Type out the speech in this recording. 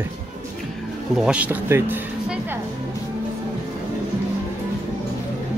Кылып ачтык дейт.